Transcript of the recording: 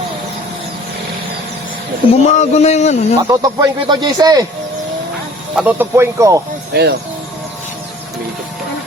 Bumago na yung ano niya. Patutugpuin ko ito, JC. Patutugpuin ko. Ayun o.